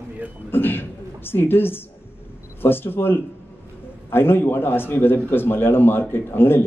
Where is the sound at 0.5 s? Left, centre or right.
Left.